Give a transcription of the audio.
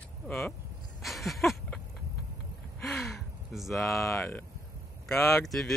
А? Зая, как тебе?